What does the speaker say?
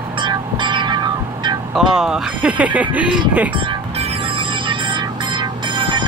Oh.